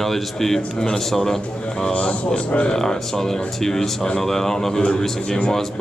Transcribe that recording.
They just beat Minnesota. I saw that on TV, so I know that. I don't know who their recent game was,